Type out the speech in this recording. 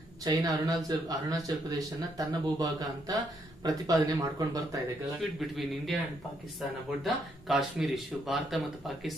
China Arunachal ಪ್ರದೇಶನ ತನ್ನ ಭೂಭಾಗ ಅಂತ ಪ್ರತಿಪಾದನೆ ಮಾಡ್ಕೊಂಡು ಬರ್ತಾ ಇದೆ. Between India and Pakistan about the Kashmir issue. Bharat ಮತ್ತು ಪಾಕಿಸ್ತಾನ.